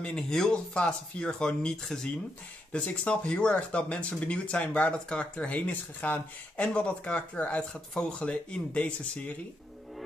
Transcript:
In heel fase 4 gewoon niet gezien. Dus ik snap heel erg dat mensen benieuwd zijn waar dat karakter heen is gegaan en wat dat karakter uit gaat vogelen in deze serie.